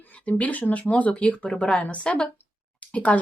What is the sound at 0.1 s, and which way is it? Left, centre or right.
A woman's voice, left.